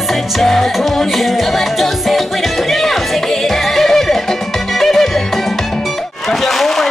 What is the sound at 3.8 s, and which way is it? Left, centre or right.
Music, centre.